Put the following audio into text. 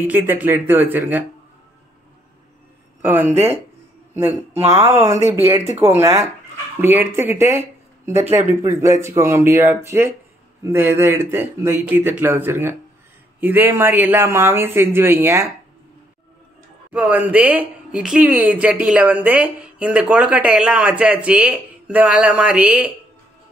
இட்லி தட்டில் எடுத்து வச்சுருங்க. இப்போ வந்து இந்த மாவை வந்து இப்படி எடுத்துக்கோங்க. இப்படி எடுத்துக்கிட்டு இந்த தட்டில் இப்படி வச்சுக்கோங்க. இப்படி வச்சு இந்த இதை எடுத்து இந்த இட்லி தட்டில் வச்சுருங்க. இதே மாதிரி எல்லா மாவையும் செஞ்சு வைங்க. இப்போ வந்து இட்லி சட்டியில் வந்து இந்த கொழுக்கட்டையெல்லாம் வச்சாச்சு. இந்த வேலை மாதிரி.